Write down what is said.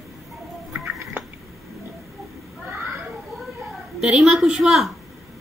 Garima Kushwaha.